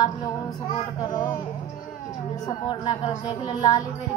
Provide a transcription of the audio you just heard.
आप लोगों को सपोर्ट करो, सपोर्ट ना करो। देख ले लाली मेरी।